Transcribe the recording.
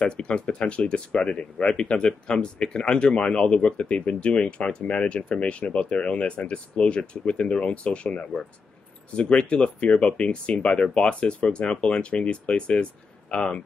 Becomes potentially discrediting, right? Because it can undermine all the work that they've been doing trying to manage information about their illness and disclosure within their own social networks. So there's a great deal of fear about being seen by their bosses, for example, entering these places.